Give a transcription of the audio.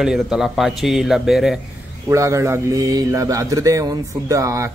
ಇರುತ್ತಲ್ಲ, ಪಾಚಿ ಇಲ್ಲ ಬೇರೆ ಹುಳಗಳಾಗಲಿ ಇಲ್ಲ ಅದರದ್ದೇ ಒಂದು ಫುಡ್.